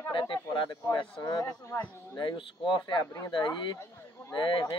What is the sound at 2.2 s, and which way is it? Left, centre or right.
Speech, left.